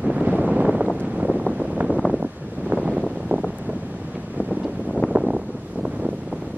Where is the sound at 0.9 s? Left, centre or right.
Right.